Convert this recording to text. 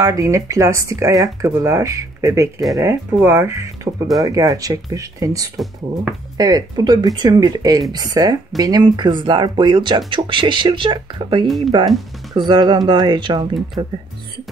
Bunlar da yine plastik ayakkabılar bebeklere. Bu var. Topu da gerçek bir tenis topu. Evet, bu da bütün bir elbise. Benim kızlar bayılacak, çok şaşıracak. Ay, ben kızlardan daha heyecanlıyım tabii. Süper.